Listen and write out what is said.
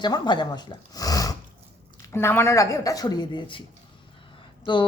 আমার ভাজা মশলা। নামানোর আগে ওটা ছড়িয়ে দিয়েছি। তো।